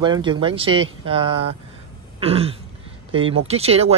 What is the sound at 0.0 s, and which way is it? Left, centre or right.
Speech, centre.